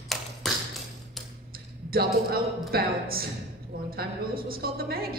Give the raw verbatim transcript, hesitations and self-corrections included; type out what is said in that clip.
Double out bounce. A long time ago, this was called the Maggie.